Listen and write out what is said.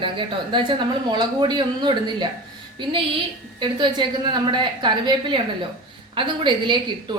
കേട്ടോ. എന്താ വെച്ചാൽ നമ്മൾ മുളക് പൊടിയൊന്നും ഇടുന്നില്ല. പിന്നെ ഈ എടുത്തു വെച്ചേക്കുന്ന നമ്മുടെ കറിവേപ്പില ഉണ്ടല്ലോ, അതും കൂടെ ഇതിലേക്ക് ഇട്ട്.